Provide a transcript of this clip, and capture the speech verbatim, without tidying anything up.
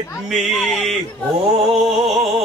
Me home.